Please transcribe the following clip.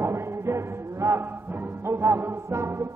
Going gets rough, don't bother to stop.